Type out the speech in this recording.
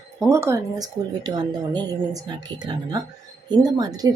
உங்கள் குழந்தைங்க ஸ்கூல் விட்டு வந்தோடனே ஈவினிங் ஸ்நாக் கேட்குறாங்கன்னா இந்த மாதிரி.